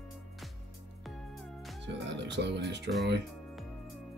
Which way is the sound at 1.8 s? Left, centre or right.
Right.